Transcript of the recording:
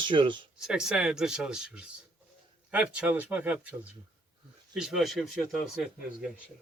Çalışıyoruz. 80 yıldır çalışıyoruz. Hep çalışmak, hep çalışmak. Hiç başka bir şey tavsiye etmiyoruz gençlere.